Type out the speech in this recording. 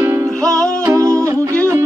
Hold you.